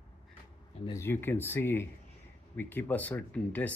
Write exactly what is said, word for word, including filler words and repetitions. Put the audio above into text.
And as you can see, we keep a certain distance.